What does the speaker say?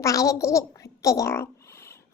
বাইরের দিকে ঘুরতে যাওয়ার।